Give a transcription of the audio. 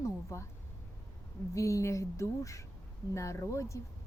Нова вільних душ, народів.